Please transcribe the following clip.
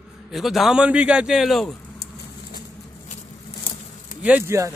इसको धामन भी कहते हैं लोग। ये।